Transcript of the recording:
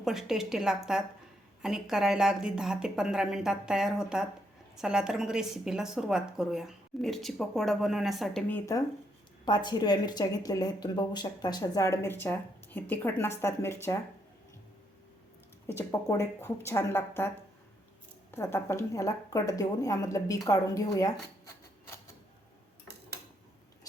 खूपच टेस्टी लागतात आणि करायला अगदी 10 ते 15 मिनिटात तयार होतात. चला तर मग रेसिपीला सुरुवात करूया. मिरची पकोडा बनवण्यासाठी मी इथं 5 हिरव्या मिरच्या घेतलेल्या आहेत. तुम्ही बघू शकता अशा जाड मिरच्या, हे तिखट नसतात मिरच्या, याचे पकोडे खूप छान लागतात. तर आता आपण याला कट देऊन यामधलं बी काढून घेऊया.